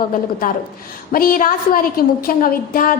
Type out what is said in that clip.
మరి ఈ రాశి వారికి ముఖ్యంగా విద్యార్థులు.